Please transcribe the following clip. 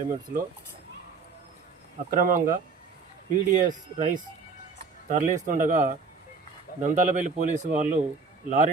లిమిట్స్లో అక్రమంగా PDS rice తరలిస్తుండగా Dantalapalli police వాళ్ళు లారీ.